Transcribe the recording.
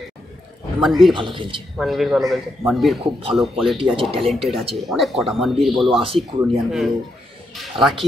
মনবীর ভালো খেলছে। মনবীর ভালো খেলছে। মনবীর খুব ভালো কোয়ালিটি আছে, ট্যালেন্টেড আছে অনেক কটা। মনবীর বলো, আশিক কুরুনিয়ান বলো, রাখি।